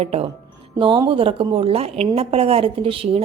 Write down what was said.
കേട്ടോ. നോമ്പ് തുറക്കുമ്പോഴുള്ള എണ്ണപ്പലഹാരത്തിന്റെ ക്ഷീണം.